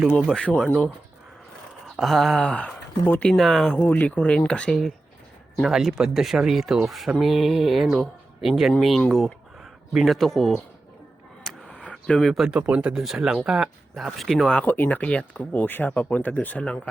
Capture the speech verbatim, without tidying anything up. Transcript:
Lumabas yung ano. Ah, buti na huli ko rin kasi nakalipad na siya rito sa may ano, Indian Mango. Binato ko. Lumipad papunta dun sa langka. Tapos ginawa ko, inakyat ko po siya papunta dun sa langka.